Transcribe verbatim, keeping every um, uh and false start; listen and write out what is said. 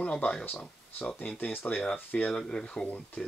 Av BIOSen så att ni inte installerar fel revision till.